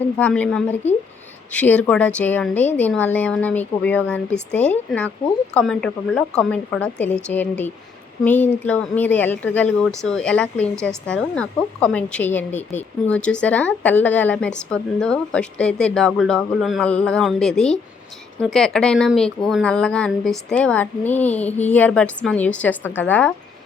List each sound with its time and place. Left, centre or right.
0.2 s a woman's voice: centre
12.5 s speech: left
13.1 s a woman's voice: centre